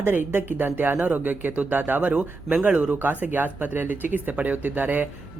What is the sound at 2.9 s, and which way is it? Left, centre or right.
Speech, right.